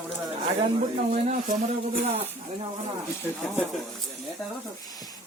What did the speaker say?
ಹಾಗನ್ಬಿಟ್ಟು ನಾವು ಏನೋ ಸೋಮವಾರ ಹೋಗೋದಿಲ್ಲ, ನಾಳೆನೇ ಹೋಗೋಣ.